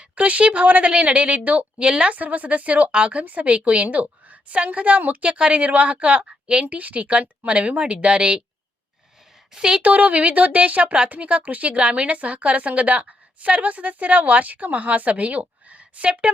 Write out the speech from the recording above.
ಕೃಷಿ ಭವನದಲ್ಲಿ ನಡೆಯಲಿದ್ದು, ಎಲ್ಲಾ ಸರ್ವ ಸದಸ್ಯರು ಆಗಮಿಸಬೇಕು ಎಂದು ಸಂಘದ ಮುಖ್ಯ ಕಾರ್ಯನಿರ್ವಾಹಕ ಎನ್ಟಿ ಶ್ರೀಕಾಂತ್ ಮನವಿ ಮಾಡಿದ್ದಾರೆ. ಸೀತೂರು ವಿವಿಧೋದ್ದೇಶ ಪ್ರಾಥಮಿಕ ಕೃಷಿ ಗ್ರಾಮೀಣ ಸಹಕಾರ ಸಂಘದ ಸರ್ವ ಸದಸ್ಯರ ವಾರ್ಷಿಕ ಮಹಾಸಭೆಯು ಸೆಪ್ಟೆಂಬರ್.